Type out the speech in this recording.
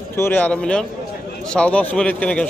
4,5 million savdosi bo'layotgan ekan.